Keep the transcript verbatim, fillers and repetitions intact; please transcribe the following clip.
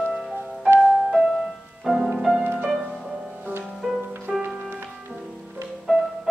(no speech)